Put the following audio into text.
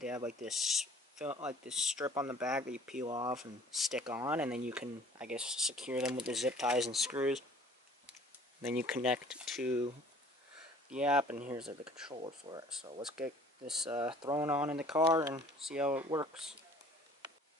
They have like this strip on the back that you peel off and stick on, and then you can, I guess, secure them with the zip ties and screws. And then you connect to the app, and here's the controller for it. So let's get this thrown on in the car and see how it works.